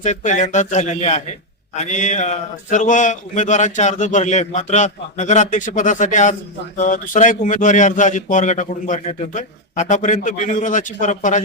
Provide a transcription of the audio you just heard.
पंचायत पहिल्यांदाच झालेली आहे आणि सर्व उमेदवारांचे अर्ज भरले आहेत. मात्र नगराध्यक्ष पदासाठी आज दुसरा एक उमेदवारी अर्ज अजित पवार गटाकडून भरण्यात येतोय. आतापर्यंत बिनविरोधाची परंपरा.